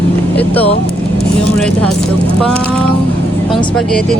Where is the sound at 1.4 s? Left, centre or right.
Centre.